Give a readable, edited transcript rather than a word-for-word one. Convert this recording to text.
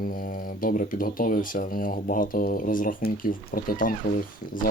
Добре підготовився, в нього багато розрахунків протитанкових.